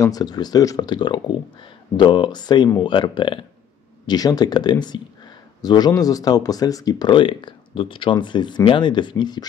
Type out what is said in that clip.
2024 roku do Sejmu RP dziesiątej kadencji złożony został poselski projekt dotyczący zmiany definicji.